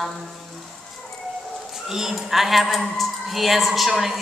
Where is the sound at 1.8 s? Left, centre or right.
Centre.